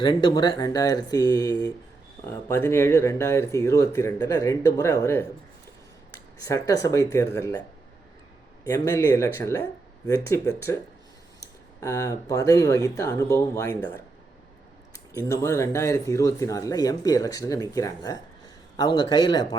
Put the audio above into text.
ரெண்டு முறை 2017, 2022இல் ரெண்டு முறை அவர் சட்டசபை தேர்தலில் எம்எல்ஏ எலெக்ஷனில் வெற்றி பெற்று பதவி வகித்த அனுபவம் வாய்ந்தவர். இந்த முறை 2024இல் எம்பி எலெக்ஷனுக்கு நிற்கிறாங்க. அவங்க கையில்.